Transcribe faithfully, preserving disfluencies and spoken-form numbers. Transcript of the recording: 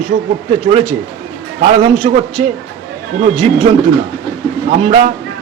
করতে চলেছে। কারা ধ্বংস করছে? কোনো জীবজন্তু না, আমরা।